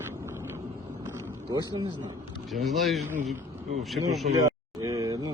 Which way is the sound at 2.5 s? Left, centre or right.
Centre.